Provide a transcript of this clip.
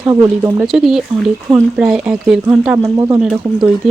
বলি, তোমরা যদি অনেকক্ষণ প্রায় 1-1.5 ঘন্টা আমার মতন এরকম দই দিয়ে